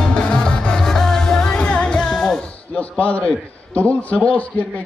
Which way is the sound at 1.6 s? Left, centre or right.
Left.